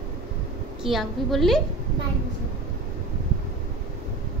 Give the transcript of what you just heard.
কি আঁকবি বললি? ডাইনোসর।